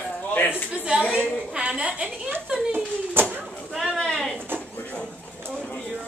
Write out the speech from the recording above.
This is Fazeli, Hannah, and Anthony. 7. Oh dear.